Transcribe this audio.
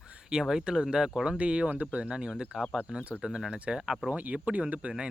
என் வயித்துல இருந்த குழந்தையையும் வந்து பார்த்தீங்கன்னா நீ வந்து காப்பாற்றணும்னு சொல்லிட்டு வந்து நினச்ச. அப்புறம் எப்படி வந்து பார்த்தீங்கன்னா.